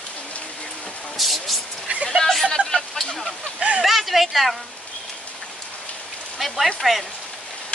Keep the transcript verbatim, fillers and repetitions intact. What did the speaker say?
Wala, nalaglag pa siya. Best, wait lang. My boyfriend.